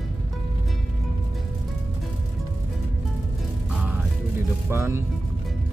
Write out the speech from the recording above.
Nah, itu di depan.